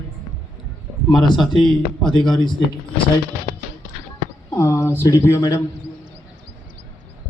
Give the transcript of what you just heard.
મારા સાથી અધિકારી શ્રી સાહેબ, સીડીપીઓ મેડમ.